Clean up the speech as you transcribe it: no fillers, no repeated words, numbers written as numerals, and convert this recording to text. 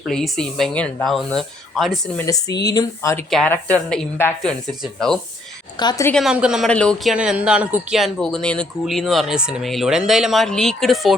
Place ചെയ്യുമ്പോൾ എങ്ങനെ ഉണ്ടാവുന്നത് ആ ഒരു സിനിമേന്റെ സീനും ആ ഒരു ക്യാരക്ടറിന്റെ ഇമ്പാക്റ്റും അനുസരിച്ചുണ്ടാവും. കാത്തിരിക്കാൻ നമുക്ക് നമ്മുടെ ലോക്കിയാണ് എന്താണ് കുക്ക് ചെയ്യാൻ പോകുന്നതെന്ന് കൂലി എന്ന് പറഞ്ഞ സിനിമയിലൂടെ. എന്തായാലും ആ ലീക്ക്ഡ്